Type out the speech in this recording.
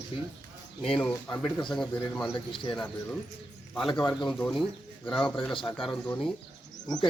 నేను అంబేద్కర్ సంఘం పేరు మందకృష్ణ నా పేరు. పాలకవర్గంతో, గ్రామ ప్రజల సహకారంతో ఇంకా.